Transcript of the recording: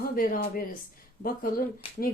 Beraberiz. Bakalım ne